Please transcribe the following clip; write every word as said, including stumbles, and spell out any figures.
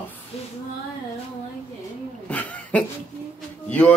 It's mine. I don't like it anyway. You are.